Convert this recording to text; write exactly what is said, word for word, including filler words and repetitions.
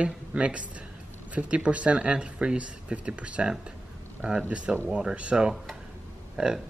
Mixed fifty percent antifreeze, fifty percent uh, distilled water. So uh,